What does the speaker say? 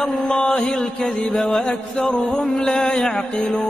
الله الكذب وأكثرهم لا يعقلون.